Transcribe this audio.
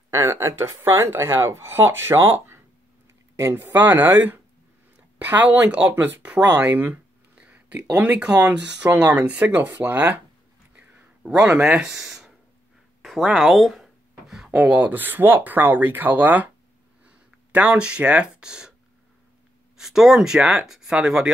And at the front, I have Hotshot, Inferno, Powerlink Optimus Prime, the Omnicon's Strong Arm and Signal Flare, Rodimus, Prowl, or well, the Swap Prowl recolor, Downshift, Stormjet, sadly the